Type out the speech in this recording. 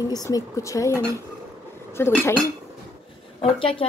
इसमें कुछ है या नहीं? इसमें तो कुछ है ही नहीं। और क्या क्या?